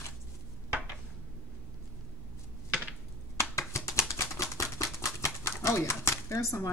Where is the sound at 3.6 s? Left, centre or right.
Left.